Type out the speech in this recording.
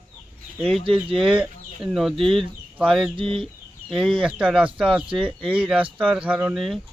এই যে নদীর পাড়ে দিয়ে এই একটা রাস্তা আছে, এই রাস্তার কারণে।